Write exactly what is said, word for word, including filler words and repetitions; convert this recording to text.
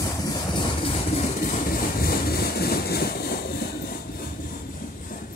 (no speech)